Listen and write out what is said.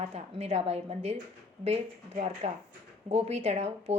માતા મીરાબાઈ મંદિર, બેટ દ્વારકા, ગોપી તળાવ.